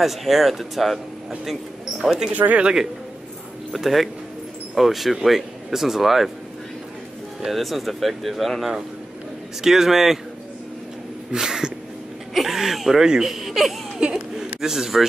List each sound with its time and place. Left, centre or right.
0.0 s speech: centre
2.0 s speech: centre
2.3 s speech: right
2.6 s speech: centre
7.4 s speech: centre
11.3 s speech: centre
12.4 s a sound: centre
13.0 s speech: centre
14.1 s a sound: centre